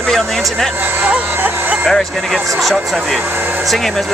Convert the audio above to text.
Be on the internet. Barry's going to get some shots of you. Sing him a